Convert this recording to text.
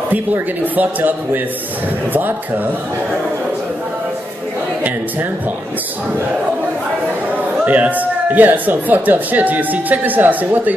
People are getting fucked up with vodka and tampons. Yeah, it's some fucked up shit, you see. Check this out. See what they